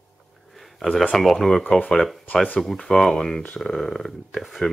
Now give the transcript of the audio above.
Also das haben wir auch nur gekauft, weil der Preis so gut war und der Film